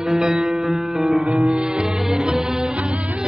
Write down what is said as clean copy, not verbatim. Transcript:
(no speech)